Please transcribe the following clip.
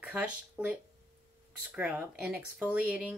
Kush Lip Scrub and Exfoliating